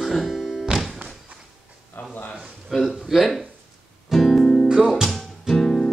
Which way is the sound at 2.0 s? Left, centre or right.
Left.